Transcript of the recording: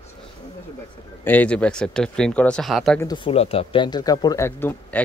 এই যে ব্যাক সাইডটা প্রিন্ট করা আছে, হাতা কিন্তু ফুল হাতা, প্যান্টের কাপড় একদম।